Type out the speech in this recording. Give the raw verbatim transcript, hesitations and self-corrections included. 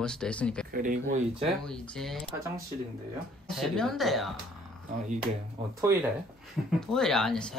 수도 있으니까. 그리고 이제 그리고 이제 화장실인데요. 세면대야. 어 이게 어 toilet. Toilet 아니.